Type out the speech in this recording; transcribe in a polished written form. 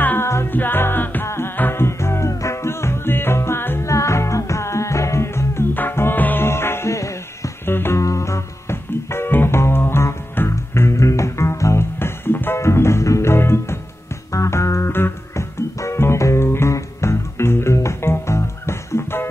I'll try to live my life. Oh, yeah.